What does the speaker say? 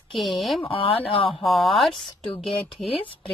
Came on a horse to get his.